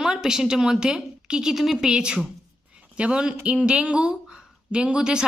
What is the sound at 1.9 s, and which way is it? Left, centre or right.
Speech, centre.